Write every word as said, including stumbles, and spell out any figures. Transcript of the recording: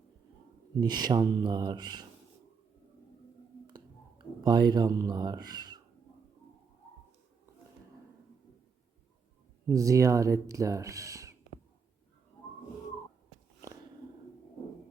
Nişanlar, bayramlar, ziyaretler.